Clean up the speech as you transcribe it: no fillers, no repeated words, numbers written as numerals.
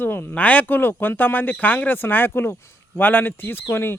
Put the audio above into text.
నాయకులు, కొంతమంది కాంగ్రెస్ నాయకులు వాళ్ళని తీసుకొని.